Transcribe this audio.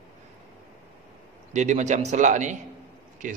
Dia ada macam selak ni. Okey.